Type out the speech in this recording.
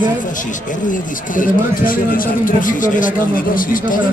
Cifosis, hernias discales, Que además se ha levantado un poquito de la cama prontito para